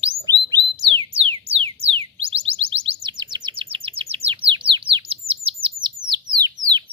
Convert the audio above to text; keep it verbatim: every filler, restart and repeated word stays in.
(no speech)